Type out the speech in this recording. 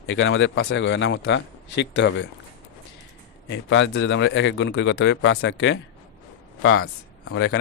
এখানে আমাদের পাঁচের ঘরের নামতা শিখতে হবে। এই 5 দিয়ে যদি আমরা এক এক গুণ করি কত হবে? 5 একে 5। আমরা এখানে।